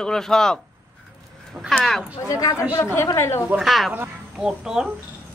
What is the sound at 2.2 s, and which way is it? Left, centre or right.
Speech, left.